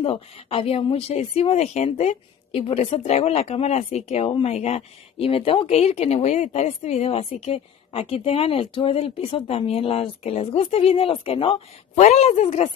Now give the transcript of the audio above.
Había muchísimo de gente y por eso traigo la cámara, así que oh my God. Y me tengo que ir, que ni voy a editar este video, así que aquí tengan el tour del piso también, las que les guste bien y los que no, fuera las desgraciadas.